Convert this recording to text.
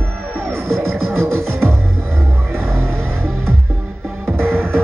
Strike a pose.